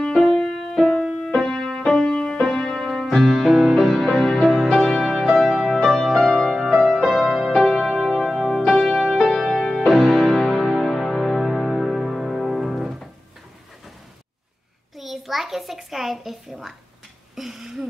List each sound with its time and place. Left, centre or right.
0.1 s music: centre
9.8 s music: centre
10.9 s music: centre
15.0 s a sound: centre